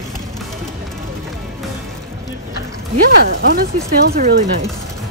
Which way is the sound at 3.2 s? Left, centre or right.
Right.